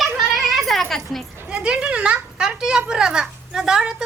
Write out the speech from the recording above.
దొరకచ్చినాయి. నేను తింటున్నా, కరెక్ట్ చెప్పు రవ్వ. నా దవడ.